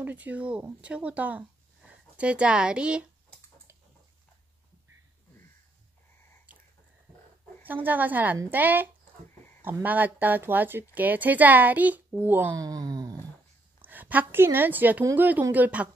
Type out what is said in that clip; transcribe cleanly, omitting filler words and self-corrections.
우리 지우 최고다. 제자리. 상자가 잘 안 돼? 엄마가 이따가 도와줄게. 제자리. 우엉. 바퀴는 지우야 동글동글.